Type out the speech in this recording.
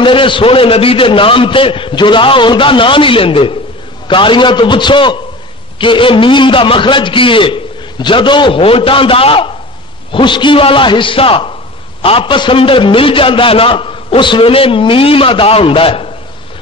میرے سوہنے نبی دے نام تے جدا ہون دا ناں نہیں لیندے۔ قاریاں توں پچھو کہ ایہہ میم دا مخرج کی ہے؟ جدوں ہونٹاں دا خشکی والا حصہ آپس اندر مل جاندا ہے نا، اس ویلے میم ادا ہوندا ہے۔